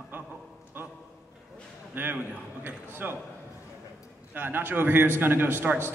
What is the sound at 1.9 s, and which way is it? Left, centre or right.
A man's voice, right.